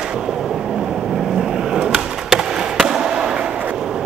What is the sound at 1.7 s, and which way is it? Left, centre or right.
Skateboard, centre.